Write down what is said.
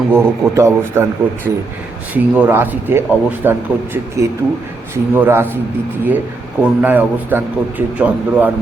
গ্রহ কোথায় অবস্থান করছে? সিংহ রাশিতে অবস্থান করছে কেতু, সিংহ রাশির দ্বিতীয়, কন্যায় অবস্থান করছে চন্দ্র আর।